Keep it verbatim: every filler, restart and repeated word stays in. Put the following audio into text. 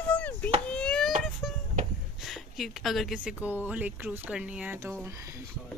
Beautiful. कि अगर किसी को लेक क्रूज करनी है तो।